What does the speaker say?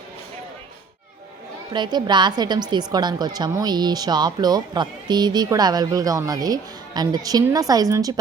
ఇప్పుడైతే brass items తీసుకోవడానికి వచ్చాము. ఈ షాప్లో ప్రతిదీ కూడా అవైలబుల్గా ఉన్నది. అండ్ చిన్న సైజ్ నుంచి.